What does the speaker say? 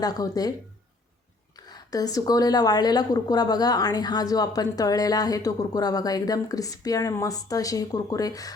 दाखवते. तर सुकवलेला वाळलेला कुरकुरा बघा आणि हा जो आपण तळलेला आहे तो कुरकुरा बघा, एकदम क्रिस्पी आणि मस्त असे हे कुरकुरे.